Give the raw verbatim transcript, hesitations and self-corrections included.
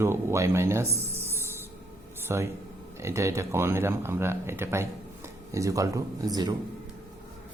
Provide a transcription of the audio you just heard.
Y minus ছয়, এটা এটা কমন নিলাম, আমরা এটা পাই is equal to zero.